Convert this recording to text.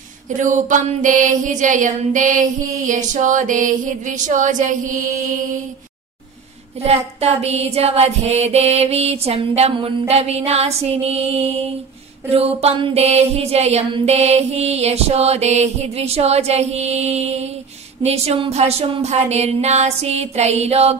रूपं देहि जयं देहि यशो देहि द्विषो जहि। रक्तबीजवधे देवी चण्डमुण्डविनाशिनी। रूपं देहि जयं देहि यशो देहि द्विषो जहि। निशुम्भशुम्भ निर्नाशी त्रैलोक्य।